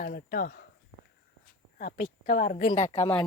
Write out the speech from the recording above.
ആണ് കേട്ടോ. അപ്പം ഇക്ക വർഗ് ഉണ്ടാക്കാൻ വേണ്ടി.